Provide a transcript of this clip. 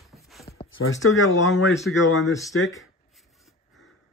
So I still got a long ways to go on this stick.